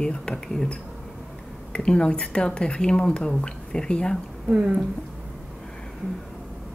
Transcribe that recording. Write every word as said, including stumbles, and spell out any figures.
Geparkeerd. Ik heb het nooit verteld tegen iemand ook, tegen jou. Mm.